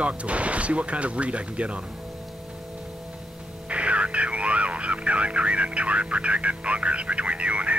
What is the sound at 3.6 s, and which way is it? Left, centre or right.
Speech, right.